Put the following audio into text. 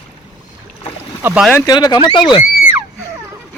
ಆ ಬಾಳೆ ಅಂತ ಹೇಳ್ಬೇಕಾ ಮತ್ತವು?